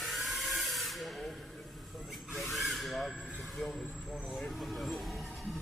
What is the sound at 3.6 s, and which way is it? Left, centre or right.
Speech, centre.